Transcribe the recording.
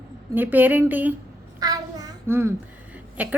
నీ పేరేంటి? ఎక్కడ?